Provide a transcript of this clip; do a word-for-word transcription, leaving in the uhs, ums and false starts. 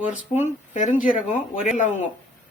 ஒரு ஸ்பூன் பெருஞ்சீரகம், ஒரே லவங்கம்.